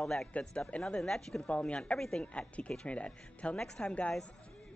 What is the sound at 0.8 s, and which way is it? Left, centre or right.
Speech, centre.